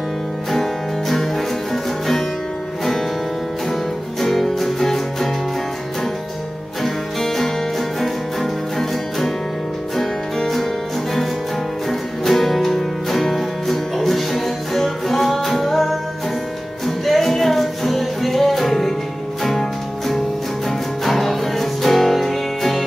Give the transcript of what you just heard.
Oceans apart, day after day, I slowly.